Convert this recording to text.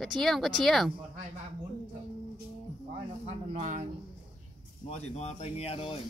Có chí không? Có chí không? 1, 2, 3, 4. Có nó phát loa. Loa chỉ loa tai nghe thôi.